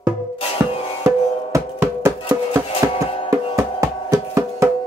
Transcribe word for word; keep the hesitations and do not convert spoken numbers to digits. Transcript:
(no speech)